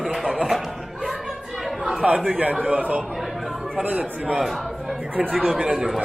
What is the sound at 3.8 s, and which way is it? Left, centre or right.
Speech, right.